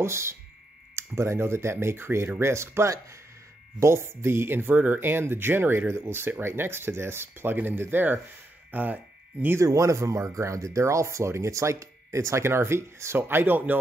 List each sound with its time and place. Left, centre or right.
0.0 s speech: right
9.6 s speech: right